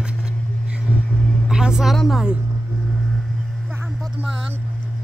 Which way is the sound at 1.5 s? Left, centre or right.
Centre.